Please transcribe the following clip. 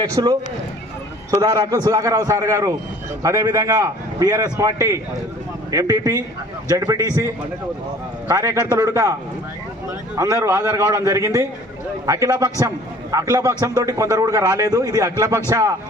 అధ్యక్షులు సుధాకర్రావు సార్ గారు, అదేవిధంగా BRS party MPP, ZPTC కార్యకర్తలు కూడా అందరూ హాజరు కావడం జరిగింది. అఖిలపక్షంతో కొందరు కూడా రాలేదు. ఇది అఖిలపక్ష.